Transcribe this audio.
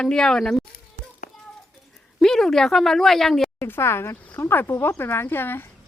อย่างเดียวนะ มีลูกเดียวเข้ามารวยอย่างเดียวเป็นฝ่ากันของข่อยปลูกว่าเป็นบางใช่ไหม